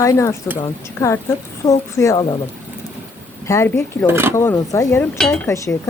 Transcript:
Kaynar sudan çıkartıp soğuk suya alalım. Her 1 kiloluk kavanoza yarım çay kaşığı.